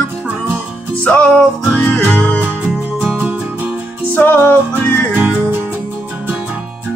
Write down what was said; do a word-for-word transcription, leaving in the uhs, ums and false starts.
Prove it's all for you. It's all for you.